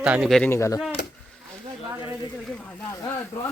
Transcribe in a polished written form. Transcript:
आता आम्ही घरी निघालो.